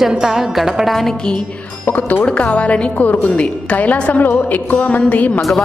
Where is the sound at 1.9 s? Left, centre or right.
Left.